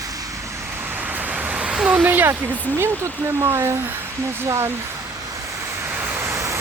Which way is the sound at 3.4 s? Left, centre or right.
Right.